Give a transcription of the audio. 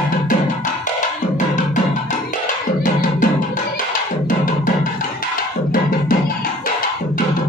(no speech)